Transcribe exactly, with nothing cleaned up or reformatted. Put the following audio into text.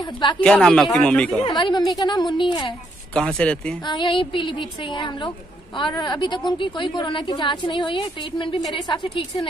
बाकी क्या नाम है आपकी मम्मी का? हमारी मम्मी का नाम मुन्नी है। कहाँ से रहती हैं? यहीं पीलीभीत से ही हैं हम लोग। और अभी तक उनकी कोई कोरोना की जांच नहीं हुई है, ट्रीटमेंट भी मेरे हिसाब से ठीक से नहीं।